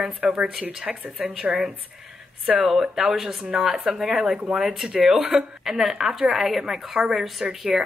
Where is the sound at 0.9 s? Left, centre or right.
Centre.